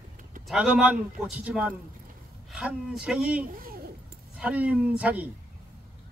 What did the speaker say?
자그만 꽃이지만 한 생이 살림살이.